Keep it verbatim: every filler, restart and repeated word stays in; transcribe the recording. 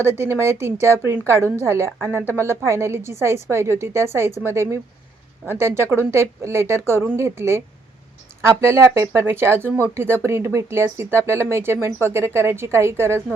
पद्धतीने माझे तीन चार प्रिंट काढून झाल्या आणि नंतर मला फायनली जी साईज पाहिजे होती त्या साईजमध्ये मी त्यांच्याकडून ते लेटर करून घेतले. आपल्याला ह्या पेपरपेक्षा अजून मोठी जर प्रिंट भेटली असती तर आपल्याला मेजरमेंट वगैरे करायची काही गरज नव्हती.